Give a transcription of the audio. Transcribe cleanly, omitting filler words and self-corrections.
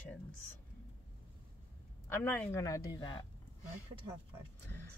Chins. I'm not even gonna do that. I could have five chins.